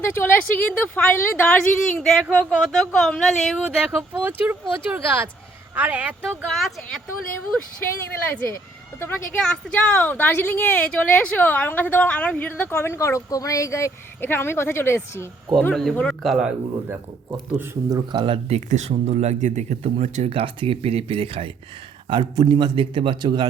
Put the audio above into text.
চলে এসেছি কিন্তু ফাইনালি দার্জিলিং। দেখো কত কমলা লেবু, দেখো প্রচুর প্রচুর গাছ, আর এত গাছ এত লেবু, সেই দেখতে লাগছে। তো তোমরা কে কে আসতে চাও দার্জিলিংয়ে চলে এসো। আমার কাছে তোমার আমার ভিডিওটাতে কমেন্ট করো, মানে এখানে আমি কোথায় চলে এসেছি। কমলা লেবুর কালারগুলো দেখো কত সুন্দর কালার, দেখতে সুন্দর লাগছে, দেখে তো মনে হচ্ছে গাছ থেকে পেরে পেরে খায়। আর পূর্ণিমা দেখতে পাচ্ছ গাছ।